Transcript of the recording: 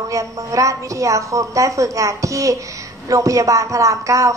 รงเรียนเมืองราชวิทยาคมได้ฝึกงานที่โรงพยาบาลพระราม 9